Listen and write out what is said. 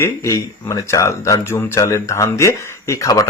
এই মানে চাল আর জুম চালের ধান দিয়ে এই খাবারটা।